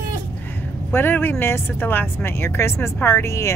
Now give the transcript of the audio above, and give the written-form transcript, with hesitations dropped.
What did we miss at the last minute? Your Christmas party.